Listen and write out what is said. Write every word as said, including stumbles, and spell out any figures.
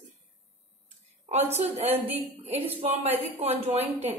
Also, uh, the it is formed by the conjoined.